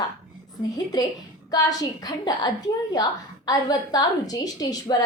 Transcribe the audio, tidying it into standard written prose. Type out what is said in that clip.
ಸ್ನೇಹಿತರೆ, ಕಾಶಿ ಖಂಡ ಅಧ್ಯಾಯ 66 ಜ್ಯೇಷ್ಠೇಶ್ವರ.